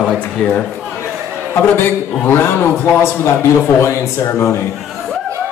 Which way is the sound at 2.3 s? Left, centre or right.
Left.